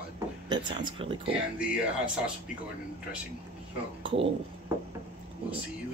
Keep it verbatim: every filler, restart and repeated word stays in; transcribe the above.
That sounds really cool. And the uh, hot sauce will be going in the dressing. So Cool. we'll see you.